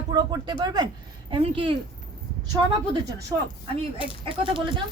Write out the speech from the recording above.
পুরো পড়তে পারবেন, এমনকি সব আপুদের জন্য সব। আমি এক কথা বলে দিলাম।